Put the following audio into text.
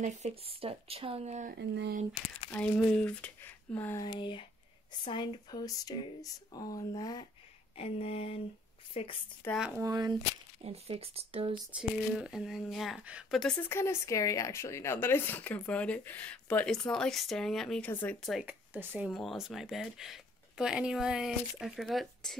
And I fixed up Chungha, and then I moved my signed posters on that, and then fixed that one and fixed those two, and then yeah. But this is kind of scary actually now that I think about it, but it's not like staring at me because it's like the same wall as my bed. But anyways, I forgot to